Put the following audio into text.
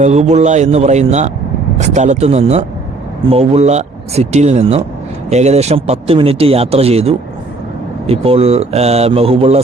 Mahboula എന്ന് പറയുന്ന സ്ഥലത്ത് നിന്ന്, മെഹബൂല സിറ്റിയിൽ നിന്ന് ഏകദേശം 10 മിനിറ്റ് യാത്ര ചെയ്തു. ഇപ്പോൾ മെഹബൂല.